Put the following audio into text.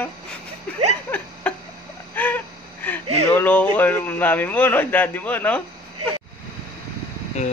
Niloloko ka ng mami mo, no? Daddy mo, no?